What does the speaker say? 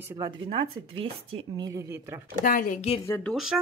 212, 200 миллилитров. Далее гель для душа.